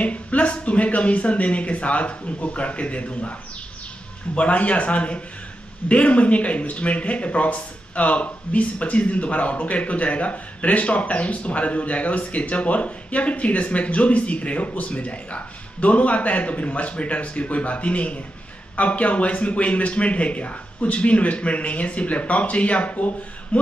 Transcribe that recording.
Plus तुम्हें commission देने के साथ उनको करके दे दूंगा। बड़ा ही आसान है, 1.5 महीने का इन्वेस्टमेंट है, अप्रॉक्स 20 से 25 दिन तुम्हारा ऑटोकैड को जाएगा, rest of times तुम्हारा जो जाएगा वो स्केचअप और या फिर 3ds Max जो भी सीख रहे हो उसमें जाएगा। दोनों आता है तो फिर मच बेटर, उसकी कोई बात ही नहीं है। अब क्या हुआ, इसमें कोई इन्वेस्टमेंट है क्या? कुछ भी इन्वेस्टमेंट नहीं है, सिर्फ लैपटॉप चाहिए आपको।